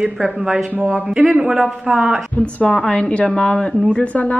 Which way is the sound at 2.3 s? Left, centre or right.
Left.